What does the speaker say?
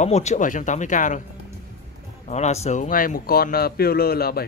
Có 1.780.000 thôi. Đó là sở hữu ngay một con Pioneer L7.